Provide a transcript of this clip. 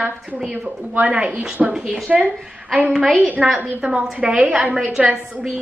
Enough to leave one at each location. I might not leave them all today. I might just leave